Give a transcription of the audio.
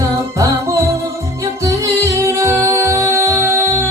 바보였구나.